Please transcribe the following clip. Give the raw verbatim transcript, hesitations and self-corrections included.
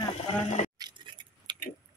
Parang.